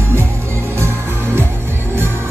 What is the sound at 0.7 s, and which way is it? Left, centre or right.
Music, right.